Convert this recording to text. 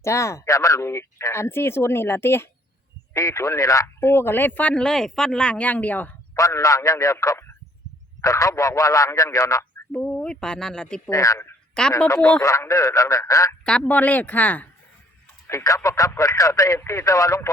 จ้า อย่ามันลุย อัน 40 นี่ล่ะติ 40 นี่ละ ปู่ก็เลยฟันเลย ฟันล่างอย่างเดียว ฟันล่างอย่างเดียวครับ แต่เขาบอกว่าล่างอย่างเดียวเนาะ บุ้ย ป่านนั้นล่ะติปู่ แม่น กลับบ่ปู่ เขาบอกล่างเด้อ ล่างเด้อ ฮะ กลับบ่เลขค่ะ สิกลับบ่กลับก็แล้วแต่เอฟซี แต่ว่าหลวงพ่